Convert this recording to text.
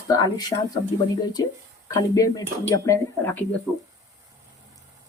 આલિશાન સબ્જી બની ગઈ છે. ખાલી 2 મિનિટ સુધી આપણે એને રાખી દઈશું.